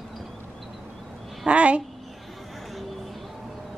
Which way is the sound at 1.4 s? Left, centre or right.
Right.